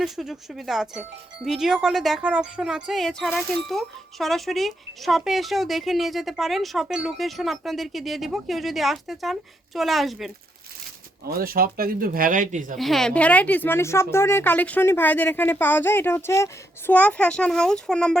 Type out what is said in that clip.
সুযোগ সুবিধা আছে, ভিডিও কলে দেখার অপশন আছে। এছাড়া কিন্তু সরাসরি শপে এসেও দেখে নিয়ে যেতে পারেন। শপের লোকেশন আপনাদেরকে দিয়ে দিব, কেউ যদি আসতে চান চলে আসবেন। আমাদের শপটা কিন্তু ভ্যারাইটিস। হ্যাঁ, ভ্যারাইটিস মানে সব ধরনের কালেকশনই ভাইদের এখানে পাওয়া যায়। এটা হচ্ছে সোয়া fashion house, phone number.